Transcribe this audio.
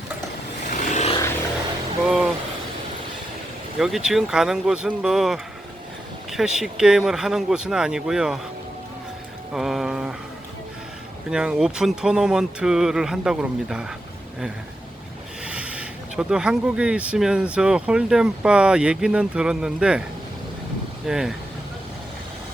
뭐 여기 지금 가는 곳은 뭐 cash game을 하는 곳은 아니고요. 그냥 오픈 토너먼트를 한다고 합니다. 예. 저도 한국에 있으면서 홀덴바 얘기는 들었는데, 예.